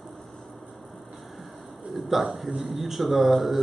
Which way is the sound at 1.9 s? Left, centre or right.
Centre.